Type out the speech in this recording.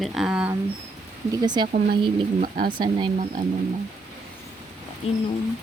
Hindi kasi ako mahilig, sanay mag ano, mag painom.